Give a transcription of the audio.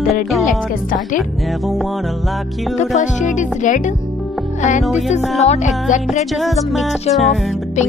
Ado, let's get started. The first shade is red, and this is not exact red, this is a mixture of pink.